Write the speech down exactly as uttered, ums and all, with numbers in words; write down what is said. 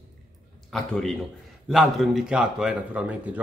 a Torino. L'altro indicato è naturalmente